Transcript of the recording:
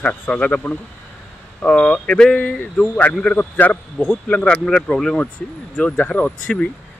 ସ୍ୱାଗତ ଆପଣଙ୍କୁ। ଏବେ ଯେଉଁ ଆଡ଼ମିଟ୍ କାର୍ଡ଼, ଯାହାର ବହୁତ ପିଲାଙ୍କର admit card problem ଅଛି, ଯେଉଁ ଯାହାର ଅଛି ବି।